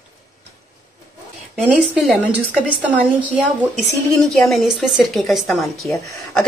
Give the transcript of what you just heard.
मैंने इसमें lemon juice का भी इस्तेमाल नहीं किया, वो इसीलिए नहीं किया, मैंने इसमें सिरके का इस्तेमाल किया। अगर